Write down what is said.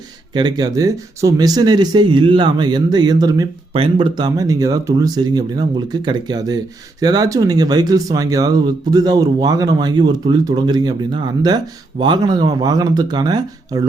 கிடைக்காது. ஸோ மெஷினரிஸே இல்லாமல், எந்த இயந்திரமே பயன்படுத்தாமல் நீங்கள் ஏதாவது தொழில் செய்றீங்க அப்படின்னா உங்களுக்கு கிடைக்காது. ஏதாச்சும் நீங்கள் வெஹிக்கிள்ஸ் வாங்கி, அதாவது புதிதாக ஒரு வாகனம் வாங்கி ஒரு தொழில் தொடங்குறீங்க அப்படின்னா அந்த வாகனத்துக்கான